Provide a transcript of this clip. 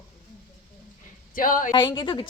જો ભાઈ કીધું કે.